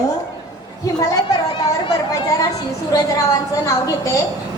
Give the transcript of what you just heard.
हिमालय पर्वतावर बर्फाच्या राशी सूरजरावांचं नाव घेते.